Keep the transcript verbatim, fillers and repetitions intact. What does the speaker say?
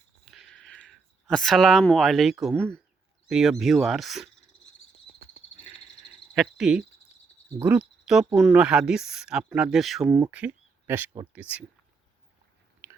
আসসালামু আলাইকুম প্রিয় ভিউয়ার্স, একটি গুরুত্বপূর্ণ হাদিস আপনাদের সম্মুখে পেশ করতেছি।